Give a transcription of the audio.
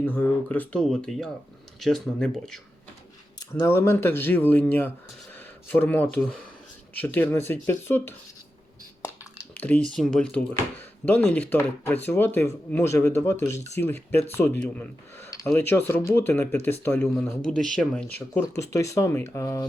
Використовувати я, чесно, не бачу. На елементах живлення формату 14500 3,7 вольтових даний ліхтарик працювати може видавати вже цілих 500 люмен. Але час роботи на 500 люменах буде ще менше. Корпус той самий, а